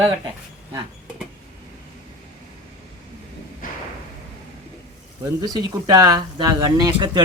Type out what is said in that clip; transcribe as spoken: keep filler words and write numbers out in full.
വേകട്ടെ. ആ, വെന്ത് ശരിക്കുട്ടാ. ഇതാ എണ്ണയൊക്കെ.